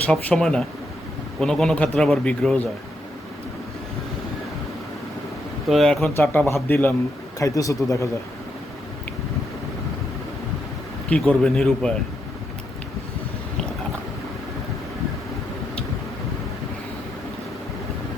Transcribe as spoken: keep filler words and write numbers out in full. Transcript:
সব সময় না, কোনো কোনো ক্ষেত্রে আবার বিগ্রহ যায়। তো এখন চারটা ভাত দিলাম, খাইতেছে তো দেখা যায়, কি করবে নিরুপায়।